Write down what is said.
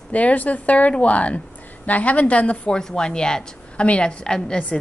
There's the third one. Now, I haven't done the fourth one yet. I mean, let's see.